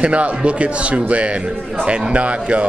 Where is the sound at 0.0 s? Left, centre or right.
Right.